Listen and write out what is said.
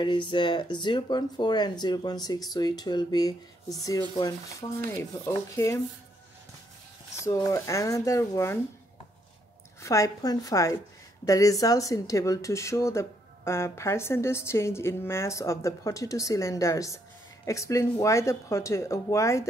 Is 0.4 and 0.6, so it will be 0.5. Okay, so another one, 5.5. The results in table 2 show the percentage change in mass of the potato cylinders. Explain why the